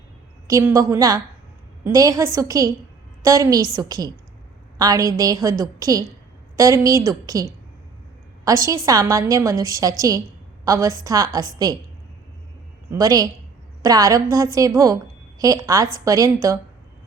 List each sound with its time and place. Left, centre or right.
0.4 s a woman's voice: centre
8.4 s a woman's voice: centre
12.9 s a woman's voice: centre